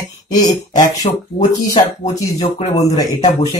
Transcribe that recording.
এই 125 আর 25 যোগ করে বন্ধুরা এটা বসে।